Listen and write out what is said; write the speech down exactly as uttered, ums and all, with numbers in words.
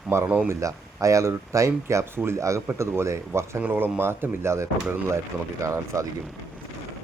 മരണവുമില്ല. അയാളൊരു ടൈം ക്യാപ്സൂളിൽ അകപ്പെട്ടതുപോലെ വർഷങ്ങളോളം മാറ്റമില്ലാതെ തുടരുന്നതായിട്ട് നമുക്ക് കാണാൻ സാധിക്കും.